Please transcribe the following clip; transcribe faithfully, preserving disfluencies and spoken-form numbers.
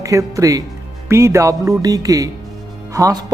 ক্ষেত্রে পিডাব্লুডিকে হাসপাতাল।